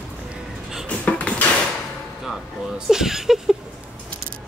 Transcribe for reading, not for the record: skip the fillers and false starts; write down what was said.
God bless.